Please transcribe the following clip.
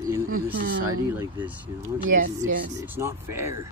In a society like this, you know? It's not fair.